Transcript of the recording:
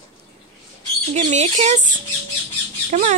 Give me a kiss. Come on.